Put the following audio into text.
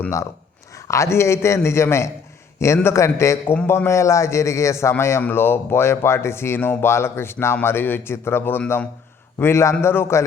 అది అయితే నిజమే. ఎందుకంటే కుంభమేళా జరిగే సమయంలో బోయపాటి సీను, బాలకృష్ణ మరియు చిత్ర బృందం వీళ్ళందరూ కలిసి.